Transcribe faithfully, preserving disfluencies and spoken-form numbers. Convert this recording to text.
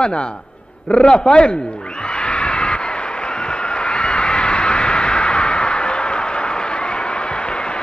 Rafael.